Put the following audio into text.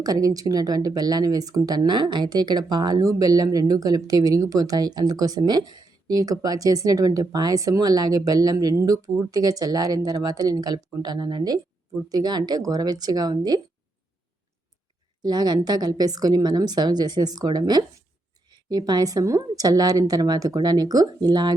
కరిగించుకున్నటువంటి బెల్లాన్ని వేసుకుంటున్నా. అయితే ఇక్కడ పాలు బెల్లం రెండు కలిపితే విరిగిపోతాయి. అందుకోసమే ఈ చేసినటువంటి పాయసము అలాగే బెల్లం రెండు పూర్తిగా చల్లారిన తర్వాత నేను కలుపుకుంటానండి. పూర్తిగా అంటే గోరవెచ్చగా ఉంది. ఇలాగంతా కలిపేసుకొని మనం సర్వ్ చేసేసుకోవడమే. ఈ పాయసము చల్లారిన తర్వాత కూడా నీకు ఇలా.